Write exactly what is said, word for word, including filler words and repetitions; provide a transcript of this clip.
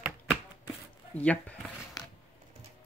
Yep.